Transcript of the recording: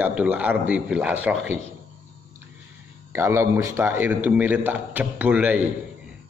Ardi fil asahi. Kalau musta'ir itu milik tak jebol.